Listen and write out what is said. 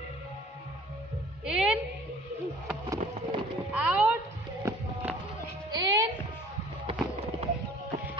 In, out, in.